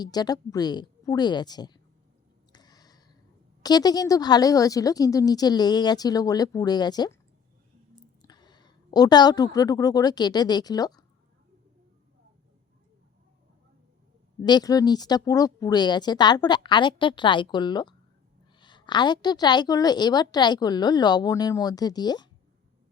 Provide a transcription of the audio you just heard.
পিৎজাটা পুড়ে পুড়ে গেছে। খেতে কিন্তু ভালোই হয়েছিল, কিন্তু নিচে লেগে গেছিলো বলে পুড়ে গেছে। ওটাও টুকরো টুকরো করে কেটে দেখলো, দেখলো নিচটা পুরো পুড়ে গেছে। তারপরে আরেকটা ট্রাই করলো, এবার ট্রাই করলো লবণের মধ্যে দিয়ে।